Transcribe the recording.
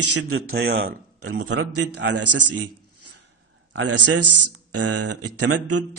شدة التيار المتردد على أساس إيه؟ على أساس التمدد.